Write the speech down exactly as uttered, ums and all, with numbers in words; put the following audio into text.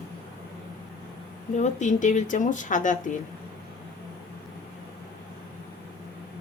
দেবো তিন টেবিল চামচ সাদা তেল।